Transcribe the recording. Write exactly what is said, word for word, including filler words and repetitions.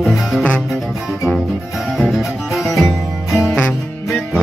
Me